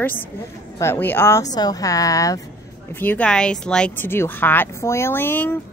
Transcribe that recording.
But we also have, if you guys like to do hot foiling,